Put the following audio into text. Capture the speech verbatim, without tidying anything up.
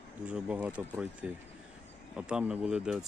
Дуже багато пройти. А там ми були, де.